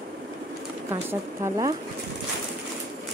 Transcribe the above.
কাঁসার থালা।